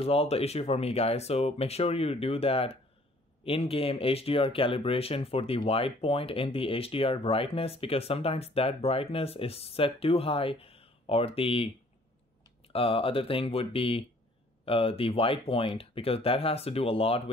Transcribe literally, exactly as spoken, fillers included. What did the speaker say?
Resolve the issue for me, guys. So make sure you do that in-game H D R calibration for the white point and the H D R brightness, because sometimes that brightness is set too high, or the uh, other thing would be uh, the white point, because that has to do a lot with